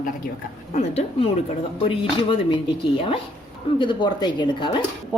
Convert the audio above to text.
ഇറക്കി വെക്കാം. എന്നിട്ട് മൂടിക്കെടുക്കാം. ഒരു 20 മിനിറ്റ് ചെയ്യാവേ. നമുക്കിത് പുറത്തേക്ക് എടുക്കാവേ.